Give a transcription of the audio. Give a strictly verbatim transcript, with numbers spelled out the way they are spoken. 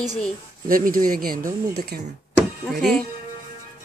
Easy. Let me do it again. Don't move the camera. Ready? Okay.